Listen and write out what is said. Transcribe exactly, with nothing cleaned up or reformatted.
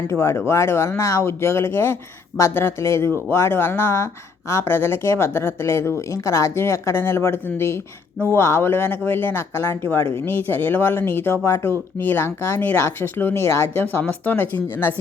వాడు. వాడి వలన ఆ ఉద్యోగులకే భద్రత లేదు, వాడి వలన ఆ ప్రజలకే భద్రత లేదు. ఇంకా రాజ్యం ఎక్కడ నిలబడుతుంది? నువ్వు ఆవుల వెనక వెళ్ళే నక్కలాంటి వాడివి. నీ చర్యల వల్ల నీతో పాటు నీ లంక, నీ రాక్షసులు, నీ రాజ్యం సమస్తం నశి నశి.